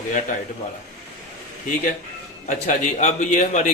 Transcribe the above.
गया टाइट वाला, ठीक है। अच्छा जी, अब ये हमारी।